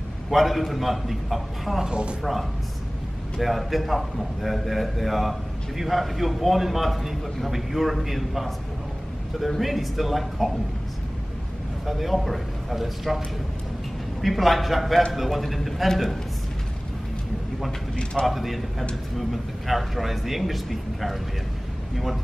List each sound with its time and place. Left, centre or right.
0.3 s a man's voice: centre
1.9 s speech: right
3.3 s a man's voice: centre
9.6 s a man's voice: centre
11.8 s a man's voice: centre
14.2 s a man's voice: centre
17.6 s speech: centre
18.2 s a man's voice: centre